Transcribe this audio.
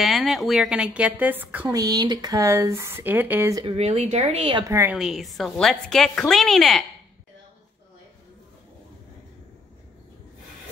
Then we are gonna get this cleaned because it is really dirty apparently. So let's get cleaning it.